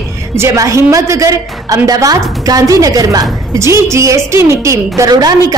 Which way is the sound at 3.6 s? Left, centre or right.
Right.